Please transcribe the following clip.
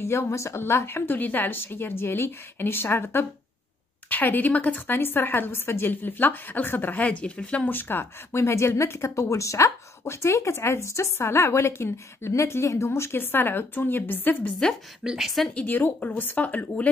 وما شاء الله الحمد لله على الشعير ديالي، يعني الشعر رطب حريري ما كتخطاني الصراحة. هذه الوصفة ديال الفلفله الخضراء، هذه الفلفله مشكار. المهم هذه البنات اللي كطول الشعر وحتى هي كتعالج حتى الصلع، ولكن البنات اللي عندهم مشكل الصلع والتونيه بزاف بزاف من الأحسن يديروا الوصفة الأولى.